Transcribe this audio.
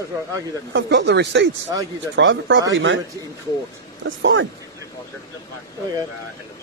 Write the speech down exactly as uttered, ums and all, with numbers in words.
That's right. Argue that in court. I've got the receipts. It's Argue that in court. private property, mate. Argue it in court. That's fine. Okay.